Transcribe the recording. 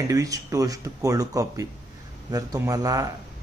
Sandwich, toast, cold coffee. जर तुम्हाला.